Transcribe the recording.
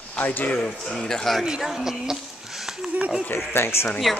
I do need a hug. Okay, thanks, honey. You're